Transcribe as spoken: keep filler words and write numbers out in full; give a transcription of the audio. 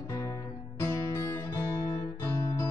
(no speech)